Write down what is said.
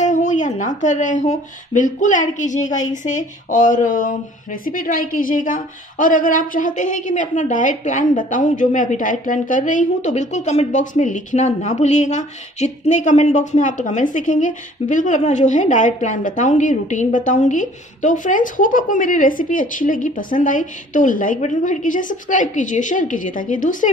हो या ना कर रहे हो, बिल्कुल ऐड कीजिएगा इसे और रेसिपी ट्राई कीजिएगा। और अगर आप चाहते हैं कि मैं अपना डाइट प्लान बताऊं, जो मैं अभी डाइट प्लान कर रही हूं, तो बिल्कुल कमेंट बॉक्स में लिखना ना भूलिएगा। जितने कमेंट बॉक्स में आप कमेंट्स लिखेंगे, बिल्कुल अपना जो है डाइट प्लान बताऊंगी, रूटीन बताऊंगी। तो फ्रेंड्स, होप आपको मेरी रेसिपी अच्छी लगी, पसंद आई तो लाइक बटन को हिट कीजिए, सब्सक्राइब कीजिए, शेयर कीजिए ताकि दूसरे।